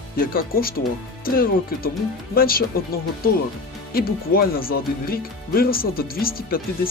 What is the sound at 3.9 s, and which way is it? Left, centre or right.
Speech, left.